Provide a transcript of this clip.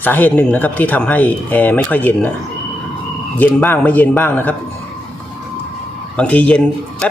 สาเหตุหนึ่งนะครับที่ทำให้แอร์ไม่ค่อยเย็นนะ เย็นบ้างไม่เย็นบ้างนะครับ บางทีเย็นแป๊บ